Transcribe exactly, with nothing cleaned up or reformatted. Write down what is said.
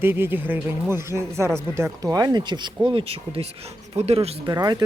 дев'ять гривень. Може, зараз буде актуально, чи в школу, чи кудись в подорож збирайте.